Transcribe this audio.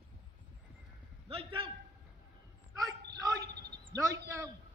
Lie down. Lie, lie, lie down.